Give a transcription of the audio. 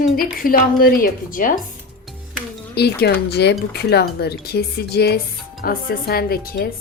Şimdi külahları yapacağız. İlk önce bu külahları keseceğiz. Asya, sen de kes.